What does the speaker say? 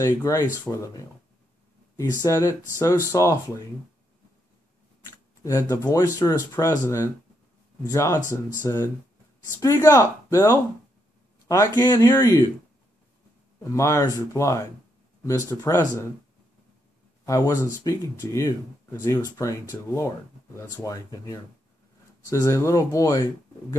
Say grace for the meal. He said it so softly that the boisterous President Johnson said, "Speak up, Bill. I can't hear you." And Myers replied, "Mr. President, I wasn't speaking to you," because he was praying to the Lord. That's why he couldn't hear him. Says a little boy